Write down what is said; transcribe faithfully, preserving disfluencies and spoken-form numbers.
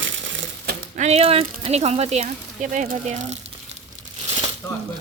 อันนี้ด้วยอันนี้ของพ่อเตียงเก็บไปให้พ่อเตียง ทอดเพิ่น.